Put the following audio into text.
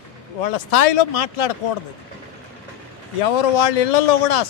వాళ్ళ స్థాయిలో మాట్లాడకూడదు. ఎవరు వాళ్ళ ఇళ్లలో కూడా.